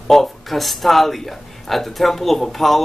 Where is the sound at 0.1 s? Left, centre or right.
Centre.